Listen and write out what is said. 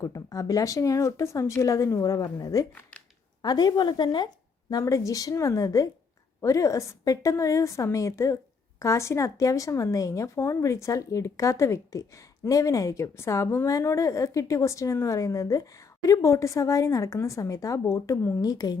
കൂട്ടും. അഭിലാഷിനെയാണ് ഒട്ടും സംശയമില്ലാതെ നൂറ പറഞ്ഞത്. അതേപോലെ തന്നെ നമ്മുടെ ജിഷൻ വന്നത് പെട്ടെന്നൊരു സമയത്ത് കാശിന് അത്യാവശ്യം വന്നു കഴിഞ്ഞാൽ ഫോൺ വിളിച്ചാൽ എടുക്കാത്ത വ്യക്തി നെവിനായിരിക്കും. സാബുമാനോട് കിട്ടിയ ക്വസ്റ്റ്യൻ എന്ന് പറയുന്നത്, ഒരു ബോട്ട് സവാരി നടക്കുന്ന സമയത്ത് ആ ബോട്ട് മുങ്ങിക്കഴിഞ്ഞാൽ